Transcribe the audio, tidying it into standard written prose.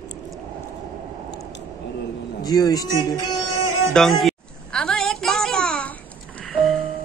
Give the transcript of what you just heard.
Jio studio donkey. आमा एकैछिन।